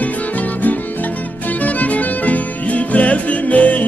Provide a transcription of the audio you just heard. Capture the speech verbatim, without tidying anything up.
E brevemente.